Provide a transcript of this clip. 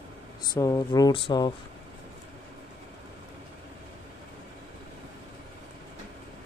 So roots of